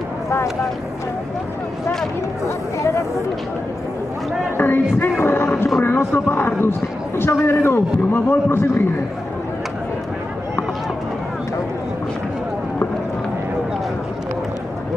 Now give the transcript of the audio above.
Vai, vai. Sara, vieni qui, adesso Il segno della ragione, il nostro Pardus comincia a vedere doppio, ma vuol proseguire.